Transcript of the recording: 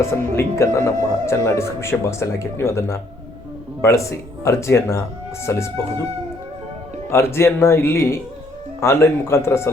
ಲಿಂಕನ್ನು ನಮ್ಮ channel description ಬಾಕ್ಸಲ್ಲಿ ಹಾಕಿರ್ತೀನಿ. ನೀವು ಅದನ್ನು ಬಳಸಿ ಅರ್ಜಿಯನ್ನು ಸಲ್ಲಿಸಬಹುದು. ಅರ್ಜಿಯನ್ನು ಇಲ್ಲಿ ಆನ್ಲೈನ್ ಮುಖಾಂತರ.